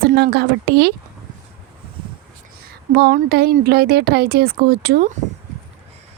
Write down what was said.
కాబట్టి బాగుంటాయి. ఇంట్లో అయితే ట్రై చేసుకోవచ్చు.